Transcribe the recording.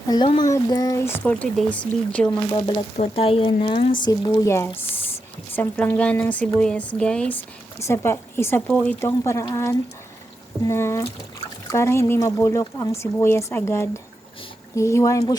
Hello mga guys, for today's video magbabalat po tayo ng sibuyas. Isang planggana ng sibuyas guys. Isa po itong paraan na para hindi mabulok ang sibuyas agad. Hihiwain po.